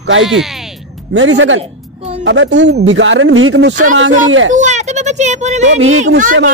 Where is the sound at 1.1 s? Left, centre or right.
Right.